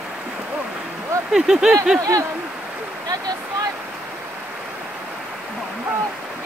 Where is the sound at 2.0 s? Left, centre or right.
Right.